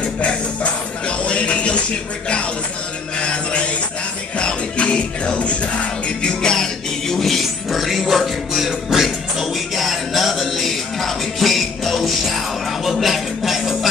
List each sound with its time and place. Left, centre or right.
0.0 s music: left
3.2 s music: left; by 13.7 s centre